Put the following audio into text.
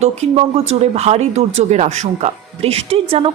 দক্ষিণবঙ্গ জুড়ে ভারী দুর্যোগের আশঙ্কা। বৃষ্টির যেন